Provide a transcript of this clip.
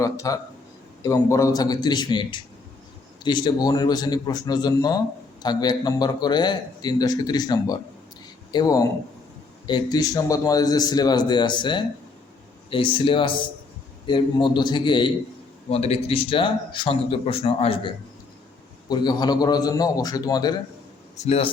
অর্থাৎ এবং বরাদ্দ থাকবে 30 মিনিট। 30টা বহু নির্বাচনী প্রশ্নের জন্য থাকবে 1 নম্বর করে, 3 দশকে 30 নম্বর। এবং এই 30 নম্বর তোমাদের যে সিলেবাস দেওয়া আছে, এই সিলেবাস এর মধ্য থেকেই তোমাদের এই 30টা সংক্ষিপ্ত প্রশ্ন আসবে। পরীক্ষা ভালো করার জন্য অবশ্যই তোমাদের সিলেবাস।